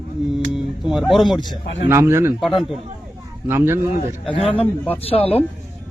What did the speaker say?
তোমার বড় মরিচা। নাম জানেন? পাঠানটুলি। নাম জানেন ওনাদের? একজনের নাম বাদশাহ আলম।